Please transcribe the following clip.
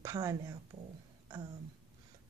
Pineapple.